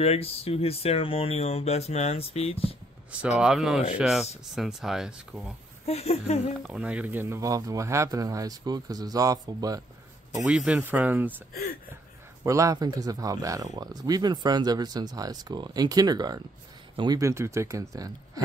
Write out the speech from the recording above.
Greggs to do his ceremonial best man speech. So I've known Chef since high school. And we're not going to get involved in what happened in high school because it was awful, but we've been friends. We're laughing because of how bad it was. We've been friends ever since high school, in kindergarten, and we've been through thick and thin.